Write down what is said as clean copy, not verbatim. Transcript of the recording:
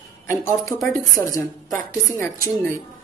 An orthopedic surgeon practicing at Chennai.